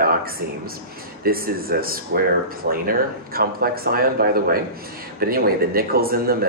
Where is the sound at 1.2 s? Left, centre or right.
Right.